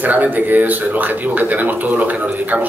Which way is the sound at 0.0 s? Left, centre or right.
Right.